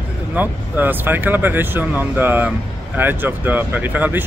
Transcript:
Not spherical aberration on the edge of the peripheral vision.